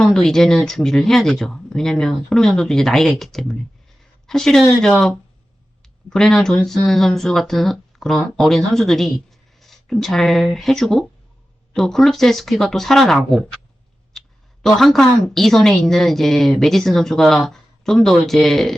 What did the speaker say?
도 이제는 준비를 해야 되죠. 왜냐면 손흥민 선수도 이제 나이가 있기 때문에. 사실은 저 브레넌 존슨 선수 같은 그런 어린 선수들이 좀 잘 해주고 또 클룹세스키가 또 살아나고 또 한 칸 이선에 있는 이제 메디슨 선수가 좀 더 이제